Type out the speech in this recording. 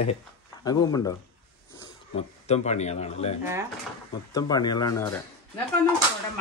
അത് പോകുമ്പുണ്ടോ? മൊത്തം പണികളാണ് അല്ലേ? മൊത്തം പണികളാണ് പറയാം.